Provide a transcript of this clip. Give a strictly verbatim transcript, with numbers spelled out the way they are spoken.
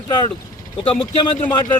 మాట్లాడు, ఒక ముఖ్యమంత్రి మాట్లాడు.